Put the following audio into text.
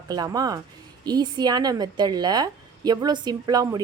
பார்க்கலாமா? ஈஸியான மெத்தடில் எவ்வளோ சிம்பிளாக முடியும்.